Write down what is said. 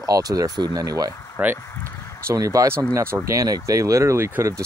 alter their food in any way, right? So when you buy something that's organic, they literally could have